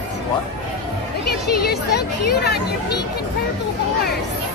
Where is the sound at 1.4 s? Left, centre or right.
Left.